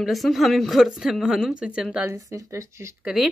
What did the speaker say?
Լսում, համ իմ գործն եմ անում, ցույց եմ տալիս ինչպես ճիշտ կրի։